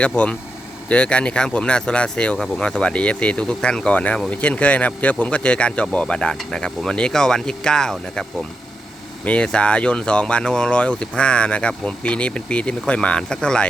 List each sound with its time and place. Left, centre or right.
0.0 s speech: centre
9.2 s speech: centre